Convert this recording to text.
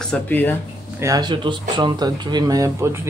Zapije. Jasiu tu sprząta drzwi, myje, bo drzwi.